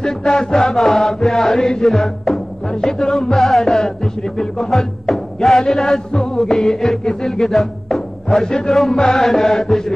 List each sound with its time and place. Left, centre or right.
0.0 s music: centre
5.7 s speech: centre
6.1 s music: centre
6.4 s speech: centre
8.3 s music: centre